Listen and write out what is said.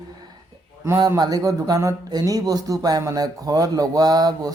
মই মালিকৰ দোকানত এনি বস্তু পায়, মানে ঘৰত লগোৱা বস্তু।